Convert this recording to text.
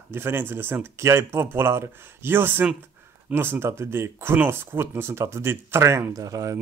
Diferențele sunt că ea e populară, eu nu sunt atât de cunoscut, nu sunt atât de trend, așa.